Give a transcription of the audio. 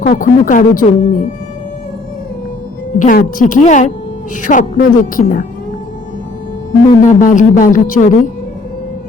কখনো কারো জন্যে। রাত জেগে আর স্বপ্ন দেখি না। নোনা বালি বালুচরে।